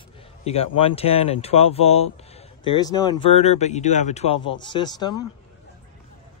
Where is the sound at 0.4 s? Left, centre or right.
Centre.